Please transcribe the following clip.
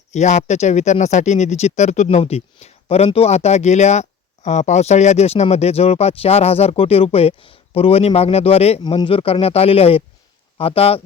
या हप्त्याच्या वितरणासाठी निधीची तरतूद नव्हती. परंतु आता गेल्या पावसाळी अधिवेशनामध्ये जवळपास 4000 कोटी रुपये पुरवणी मागण्याद्वारे मंजूर करण्यात आलेले आहेत. आता.